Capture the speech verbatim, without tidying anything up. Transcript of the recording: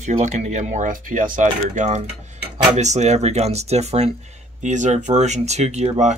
If you're looking to get more F P S out of your gun, obviously every gun's different. These are version two gearbox.